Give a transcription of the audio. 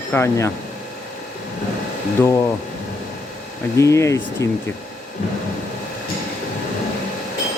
Примикання до однієї стінки.